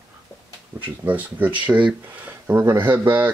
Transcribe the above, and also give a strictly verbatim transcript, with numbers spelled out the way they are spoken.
which is nice and good shape. And we're gonna head back.